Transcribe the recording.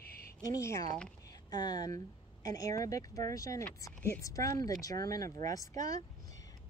Anyhow, an Arabic version. It's from the German of Ruska.